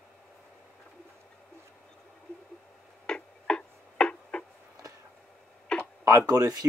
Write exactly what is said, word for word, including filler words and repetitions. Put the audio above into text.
I've got a few.